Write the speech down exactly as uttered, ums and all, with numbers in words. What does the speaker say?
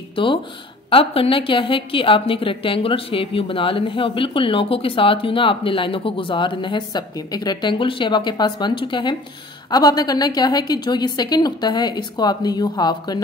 तो अब करना क्या है कि आपने एक रेक्टेंगुलर शेप यूं बना लेना है और बिल्कुल नोकों के साथ यूं ना आपने लाइनों को गुजार देना है सबके। एक रेक्टेंगुलर शेप आपके पास बन चुका है। अब आपने करना क्या है कि जो ये सेकंड नुक्ता है इसको आपने यूं हाफ करना।